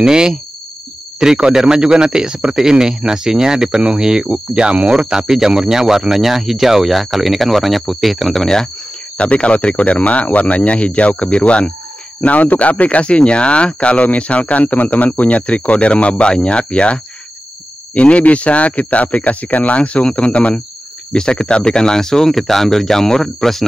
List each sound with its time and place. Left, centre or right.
0.0 s speech: centre
9.1 s speech: left; by 23.6 s centre